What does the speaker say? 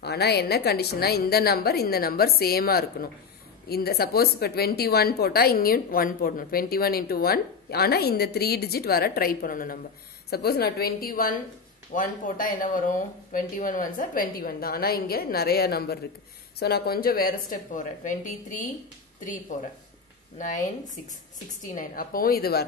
ஆனால் என்ன கண்டிஷன்னா இந்த நம்பர் இந்த நம்பர் சேமாக இருக்கணும். இந்த சப்போஸ் இப்போ 21 போட்டால் இங்கேயும் 1 போடணும், 21 இன்ட்டு 1. ஆனால் இந்த 3 டிஜிட் வர ட்ரை பண்ணணும் நம்ம. சப்போஸ் நான் 21 1 போட்டால் என்ன வரும்? 21 1 21 தான். ஆனால் இங்கே நிறைய நம்பர் இருக்குது. ஸோ நான் கொஞ்சம் வேறு ஸ்டெப் போகிறேன். 23 3 போகிறேன், 9 6 69. அப்போவும் இது வர.